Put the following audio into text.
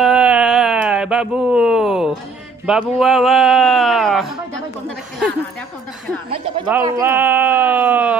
बाबू बाबू वाह वाह।